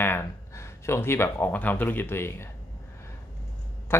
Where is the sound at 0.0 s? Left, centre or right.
Left.